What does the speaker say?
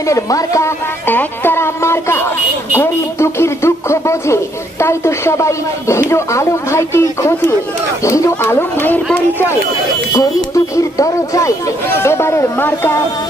মার্কা একতারা মার্কা, গরিব দুঃখীর দুঃখ বোঝে, তাই তো সবাই হিরো আলম ভাইকেই খোঁজে। হিরো আলম ভাইয়ের পরিচয় গরিব দুঃখীর দরজায়। এবারের মার্কা।